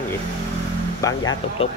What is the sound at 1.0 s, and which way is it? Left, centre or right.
Speech, centre.